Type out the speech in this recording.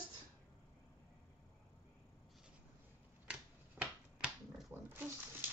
Henrik Lundqvist.